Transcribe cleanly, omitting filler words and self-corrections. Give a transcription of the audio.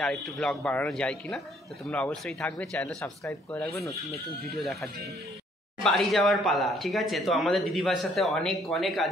আর একটু ব্লগ বাড়ানো যায় কিনা। তো তোমরা অবশ্যই থাকবে, চ্যানেলটা সাবস্ক্রাইব করে রাখবে নতুন নতুন ভিডিও দেখার জন্য। বাড়ি যাওয়ার পালা, ঠিক আছে? তো আমাদের দিদিভাইয়ের সাথে অনেক অনেক।